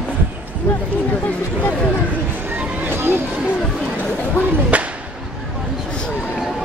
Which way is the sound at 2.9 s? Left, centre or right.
Right.